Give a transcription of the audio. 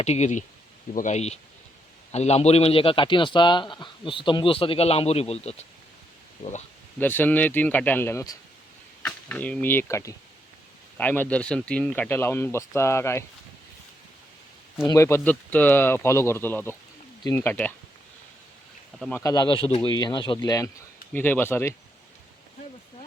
काटीगिरी ही बघा ही. आणि लांबोरी म्हणजे एका काठी नसता, नुसतं तंबू असतात, एका लांबोरी बोलतात. हे बघा, दर्शनने तीन काट्या आणल्यानच आणि मी एक काठी. काय माहीत दर्शन तीन काट्या लावून बसता काय, मुंबई पद्धत फॉलो करतो तो तीन काट्या. आता माका जागा शोधू गई, ह्यांना शोधल्यान, मी खंय बसा रे?